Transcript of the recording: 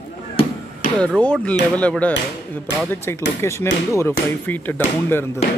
Road லெவலை விட இது ப்ராஜெக்ட் சைட் லொக்கேஷனே வந்து ஒரு 5 ஃபீட் டவுனில் இருந்தது.